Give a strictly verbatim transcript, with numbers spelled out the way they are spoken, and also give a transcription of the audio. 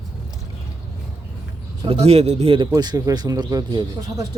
এটা ধুয়ে দে, ধুয়ে দে, পরিষ্কার করে সুন্দর করে ধুয়ে দে। সাতাশ।